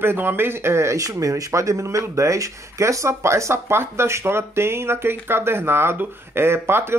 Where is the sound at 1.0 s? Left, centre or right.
Right.